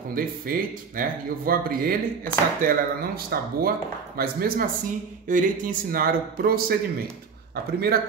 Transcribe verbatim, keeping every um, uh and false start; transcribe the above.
Com defeito, né? E eu vou abrir ele. Essa tela ela não está boa, mas mesmo assim eu irei te ensinar o procedimento. A primeira